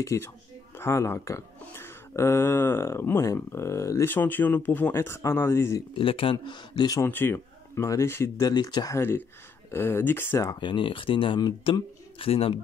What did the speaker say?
كيتو بحال هكاك. المهم l'échantillon ne pouvant être analysé، الا كان l'échantillon ما غاديش يدار ليه التحاليل ديك الساعة، يعني خديناه من الدم، خدينا.